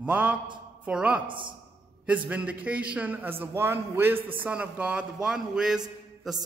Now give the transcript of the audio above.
marked for us his vindication as the one who is the Son of God, the one who is the